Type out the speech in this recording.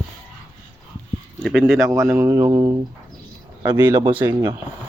Depende na kung ano yung available sa inyo.